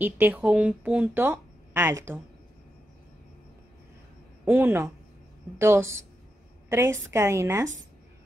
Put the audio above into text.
Y tejo un punto alto. 1, 2, 3 cadenas.